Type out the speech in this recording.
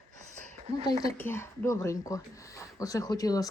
Ну, та й таке, добренько. Оце хотіла.